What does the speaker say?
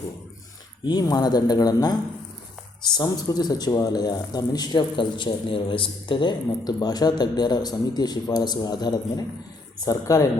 ಈ ಮಾನದಂಡಗಳನ್ನು ಸಂಸ್ಕೃತಿ ಸಚಿವಾಲಯ, the Ministry of Culture ನಿರ್ವಹಿಸುತ್ತದೆ ಮತ್ತು ಭಾಷಾ ತಜ್ಞರ ಸಮಿತಿಯ ಶಿಫಾರಸುಗಳ ಆಧಾರದ ಮೇಲೆ ಸರ್ಕಾರ ಏನು.